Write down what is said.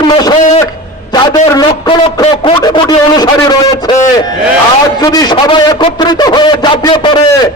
মাশায়েখ যাদের লক্ষ লক্ষ কোটি কোটি অনুসারী রয়েছে, আজ যদি সবাই একত্রিত হয়ে ঝাঁপিয়ে পড়ে,